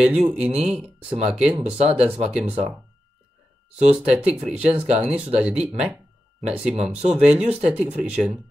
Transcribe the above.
Value ini semakin besar dan semakin besar. So static friction sekarang ni sudah jadi maximum. So value static friction.